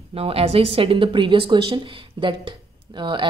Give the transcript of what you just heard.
Now, as I said in the previous question that